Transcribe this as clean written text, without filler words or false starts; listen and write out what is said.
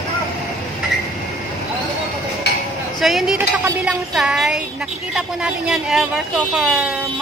So yun dito sa kabilang side, nakikita po natin yan Ever Super.